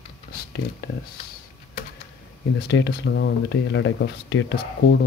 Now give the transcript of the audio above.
Status. இந்த ஸ்டேட்டஸில் தான் வந்துட்டு எல்லா type of status கோடும்.